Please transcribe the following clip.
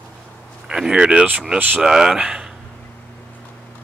And here it is from this side.